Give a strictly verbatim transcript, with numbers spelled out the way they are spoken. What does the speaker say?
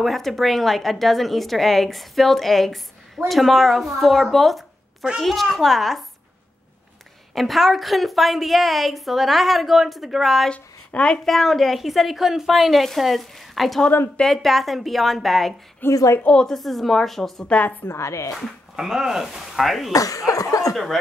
We have to bring like a dozen Easter eggs, filled eggs, tomorrow for both, for each class. And Power couldn't find the eggs, so then I had to go into the garage and I found it. He said he couldn't find it because I told him Bed Bath and Beyond bag. And he's like, oh, this is Marshall, so that's not it. I'm a, I look, I follow directions.